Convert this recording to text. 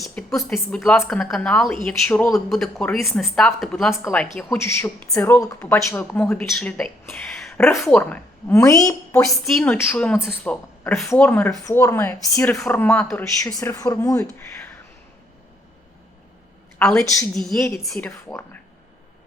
Підписуйтесь, будь ласка, на канал, і якщо ролик буде корисний, ставте, будь ласка, лайк. Я хочу, щоб цей ролик побачило якомога більше людей. Реформи. Ми постійно чуємо це слово. Реформи, реформи, всі реформатори щось реформують. Але чи дієві ці реформи?